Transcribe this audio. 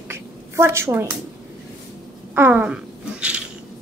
Fletchling.